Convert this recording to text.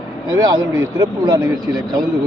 எனவே அதனுடைய திறப்பு விழா நிகழ்ச்சியில் கலந்து.